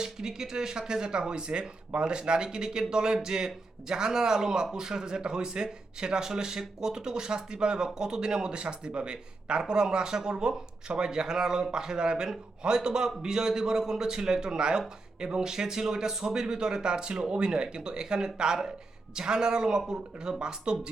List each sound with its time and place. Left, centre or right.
0.0 s speech: centre